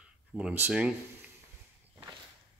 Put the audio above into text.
From what I'm seeing.